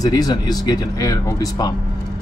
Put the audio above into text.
The reason is getting air of this pump.